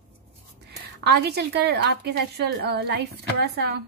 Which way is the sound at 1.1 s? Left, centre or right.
Right.